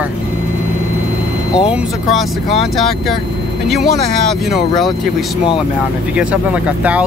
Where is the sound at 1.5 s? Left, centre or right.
Centre.